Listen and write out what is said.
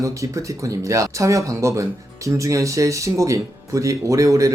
기프티콘입니다. 참여 방법은 김중현 씨의 신곡인 부디 오래오래를